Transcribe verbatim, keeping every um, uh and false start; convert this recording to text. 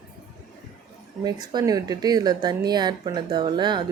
Mix பண்ணி விட்டுட்டு இதில் தண்ணியை ஆட் பண்ண தேவையில்ல. அது.